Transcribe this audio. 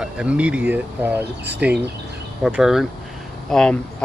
Immediate sting or burn.